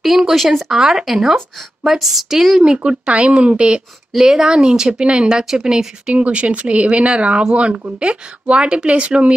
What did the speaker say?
15 questions are enough, but still మీకు time ఉంటే, లేదా నేను ఇందాక చెప్పిన ఈ 15 క్వశ్చన్స్లో ఏవైనా రావు అనుకుంటే వాటి ప్లేస్లో మీరు.